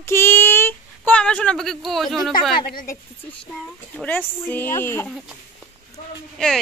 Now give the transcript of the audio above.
কি কো আমার সোনা পাখি কো সোনা পাখি দেখতেছিস না? ওরে সি।